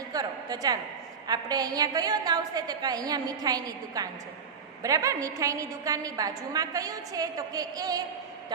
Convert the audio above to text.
કરો. તો ચાલો, આપણે અહીંયા કયો આવશે? તો કે અહીંયા મીઠાઈની દુકાન છે, બરાબર? મીઠાઈની દુકાનની બાજુમાં કયું છે? તો કે એ. તો